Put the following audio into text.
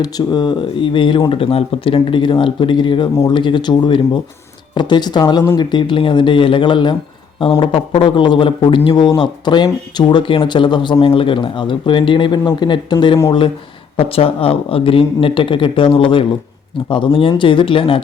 ഈ വെയിൽ കൊണ്ടിട്ട് 42 ഡിഗ്രി 40 ഡിഗ്രിയൊക്കെ മുകളിലേക്കൊക്കെ ചൂട് വരുമ്പോൾ പ്രത്യേകിച്ച് തണലൊന്നും കിട്ടിയിട്ടില്ലെങ്കിൽ അതിന്റെ ഇലകളെല്ലാം നമ്മുടെ പപ്പടമൊക്കെ ഉള്ളതുപോലെ പൊടിഞ്ഞു പോകുന്ന അത്രയും ചൂടൊക്കെയാണ് ചില സമയങ്ങളിൽ വരുന്നത്. അത് പ്രിവെൻറ്റ് ചെയ്യണമെങ്കിൽ പിന്നെ നമുക്ക് നെറ്റ് എന്തെങ്കിലും മുകളിൽ പച്ച ഗ്രീൻ നെറ്റൊക്കെ കെട്ടുക എന്നുള്ളതേ ഉള്ളൂ. അപ്പോൾ അതൊന്നും ഞാൻ ചെയ്തിട്ടില്ല.